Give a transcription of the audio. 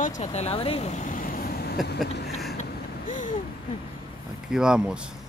Échate el abrigo. Aquí vamos.